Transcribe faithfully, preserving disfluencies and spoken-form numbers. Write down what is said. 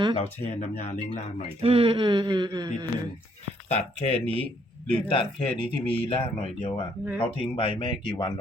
เราแช่น้ำยาเร่งรากหน่อยก็ อืมอืมอืมอืม นิดนึงตัดแค่นี้ หรือตัดแค่นี้ที่มีรากหน่อยเดียวอ่ะ อือฮึ เขาทิ้งใบแม่กี่วัน